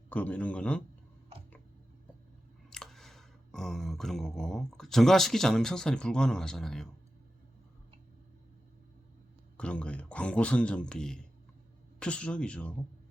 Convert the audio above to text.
그럼 이런 거는 그런 거고, 증가시키지 않으면 생산이 불가능하잖아요. 그런 거예요. 광고 선전비 필수적이죠.